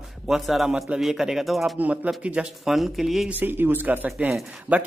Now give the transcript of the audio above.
बहुत सारा मतलब ये करेगा, तो आप मतलब कि जस्ट फन के लिए इसे यूज कर सकते हैं। बट।